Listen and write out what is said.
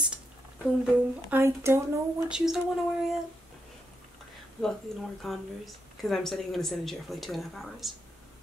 Boom, boom. I don't know what shoes I want to wear yet. I'm likely gonna wear Converse because I'm sitting gonna sit in a chair for like 2.5 hours.